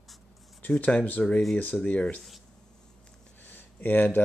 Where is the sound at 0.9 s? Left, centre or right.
Left.